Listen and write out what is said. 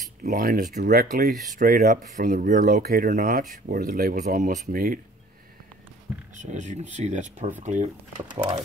Line is directly straight up from the rear locator notch where the labels almost meet. So as you can see, that's perfectly applied.